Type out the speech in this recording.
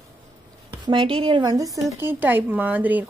Material வந்து silky type மாதிரி இருக்கும்.